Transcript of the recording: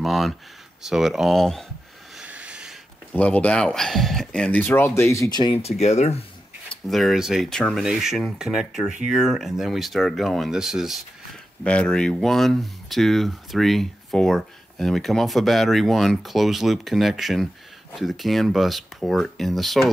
On, so it all leveled out. And these are all daisy chained together. There is a termination connector here, and then we start going. This is battery 1, 2, 3, 4, and then we come off of battery 1, closed loop connection to the CAN bus port in the solar.